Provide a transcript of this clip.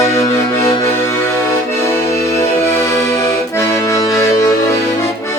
(no speech)